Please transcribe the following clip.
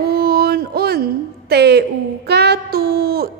Un, Un, T U K tu.